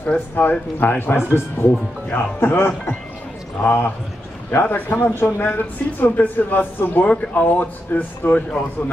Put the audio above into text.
Festhalten. Ah, ich weiß, du bist ein Profi. Ja, ne? Ah. Ja, da kann man schon, ne, das zieht so ein bisschen was zum Workout, ist durchaus so.